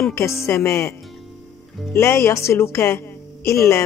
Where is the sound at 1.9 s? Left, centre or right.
Left.